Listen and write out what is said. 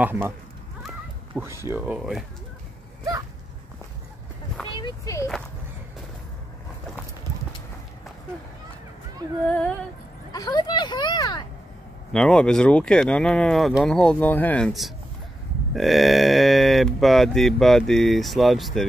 Ahma. Joj. Favorite. I hold my hand. Nemoj, bez ruke. No, no, no, no, don't hold no hands. E, buddy, buddy, slab ste.